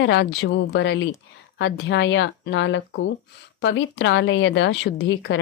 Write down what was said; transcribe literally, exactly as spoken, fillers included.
ರಾಜ್ಯವು ಬರಲಿ. ಅಧ್ಯಾಯ ನಾಲ್ಕು. ಪವಿತ್ರಾಲಯದ ಶುದ್ಧೀಕರಣ.